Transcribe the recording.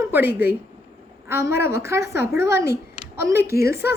પડી ગઈ. આ અમારા વખાણ સાંભળવાની અમને ઘેલસા.